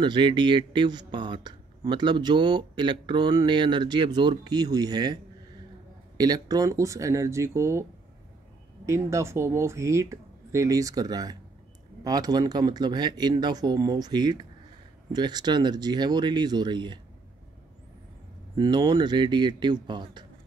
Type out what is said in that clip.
Radiative path मतलब जो electron ने एनर्जी एब्जॉर्ब की हुई है, इलेक्ट्रॉन उस एनर्जी को in the form of heat release कर रहा है। पाथ वन का मतलब है in the form of heat जो एक्स्ट्रा एनर्जी है वो रिलीज हो रही है। Non radiative path.